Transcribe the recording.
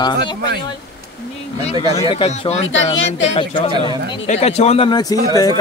En español. Mente caliente. Mente cachonda, mente cachonda. Es cachonda no existe, es